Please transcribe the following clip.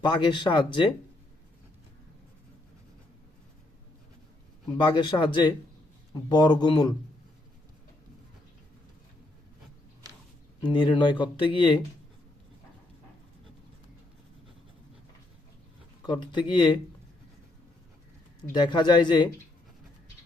ভাগের সাহায্যে বর্গমূল নির্ণয় করতে গিয়ে দেখা যায় যে।